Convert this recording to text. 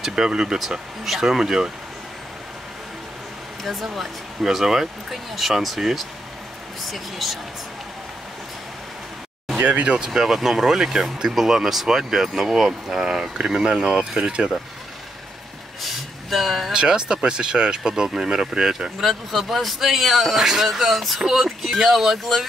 Тебя влюбится. Да. Что ему делать? Газовать. Газовать? Ну, конечно. Шансы есть? У всех есть шанс. Я видел тебя в одном ролике. Ты была на свадьбе одного криминального авторитета. Да. Часто посещаешь подобные мероприятия? Братуха, постоянно, братан, сходки. Я во главе.